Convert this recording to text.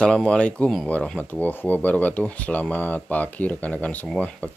Assalamualaikum warahmatullahi wabarakatuh. Selamat pagi rekan-rekan semua.